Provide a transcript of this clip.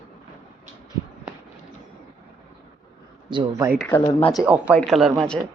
જો, વ્હાઇટ કલરમાં છે, ઓફ વ્હાઇટ કલરમાં છે.